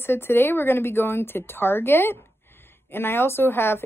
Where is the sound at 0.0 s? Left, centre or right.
Left.